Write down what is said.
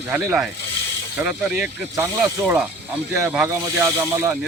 झालेला आहे. खरं तर एक चांगला सोहळा आमच्या या भागामध्ये आज आम्हाला.